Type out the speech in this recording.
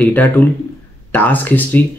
Data tool, task history.